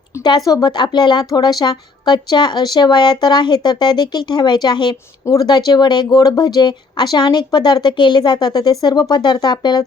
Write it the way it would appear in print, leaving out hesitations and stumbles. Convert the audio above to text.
त्यासोबत आपल्याला थोड्याशा कच्च्या शेवया तर आहे तर त्या देखील ठेवायच्या आहे. उडदाचे वडे, गोड भजे असे अनेक पदार्थ केले जातात. तर ते सर्व पदार्थ आपल्याला.